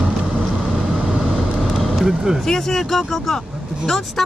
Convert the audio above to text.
Good, good. Sige, sige, go, go, go. Don't stop.